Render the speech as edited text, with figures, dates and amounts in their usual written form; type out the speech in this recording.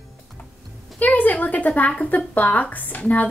Here is a look at the back of the box. Now